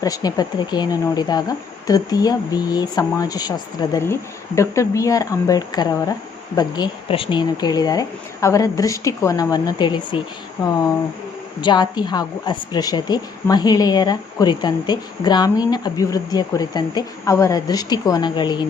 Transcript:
ಪ್ರಶ್ನೆ ಪತ್ರಿಕೆಯನ್ನು ನೋಡಿದಾಗ ತೃತೀಯ BA ಸಮಾಜಶಾಸ್ತ್ರದಲ್ಲಿ doctor BR Ambedkar ಅವರ ಬಗ್ಗೆ ಪ್ರಶ್ನೆಯನ್ನು ಕೇಳಿದ್ದಾರೆ. ಅವರ ದೃಷ್ಟಿಕೋನವನ್ನು ತಿಳಿಸಿ. ಜಾತಿ ಹಾಗೂ ಅಸ್ಪೃಶ್ಯತೆ, ಮಹಿಳೆಯರ ಕುರಿತಂತೆ, ಗ್ರಾಮೀಣ ಅಭಿವೃದ್ಧಿಯ ಕುರಿತಂತೆ ಅವರ ದೃಷ್ಟಿಕೋನಗಳೇನು?